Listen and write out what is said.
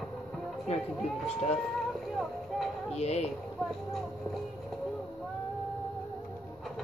Now I can do more stuff. Yay.